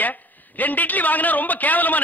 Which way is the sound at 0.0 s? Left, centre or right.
Left.